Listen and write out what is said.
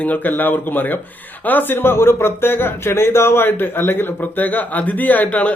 നിങ്ങൾക്ക് എല്ലാവർക്കും അറിയാം. ആ സിനിമ ഒരു പ്രത്യേക ക്ഷണിതാവായിട്ട് അല്ലെങ്കിൽ പ്രത്യേക അതിഥിയായിട്ടാണ്.